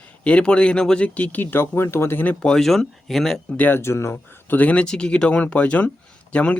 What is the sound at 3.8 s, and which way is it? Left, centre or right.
Speech, left.